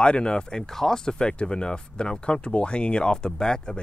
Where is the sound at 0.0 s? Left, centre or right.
Centre.